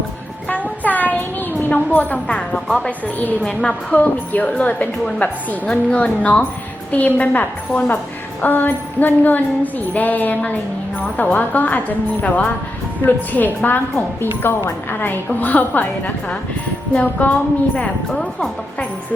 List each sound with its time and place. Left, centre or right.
0.8 s music: left
2.6 s a woman's voice: centre
6.9 s music: left
13.1 s music: left
17.7 s a woman's voice: centre